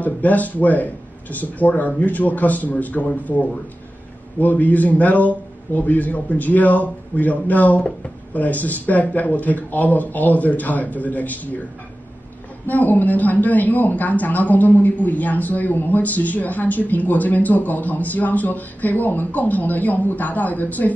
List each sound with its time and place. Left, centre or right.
0.0 s a man's voice: left
12.6 s a man's voice: left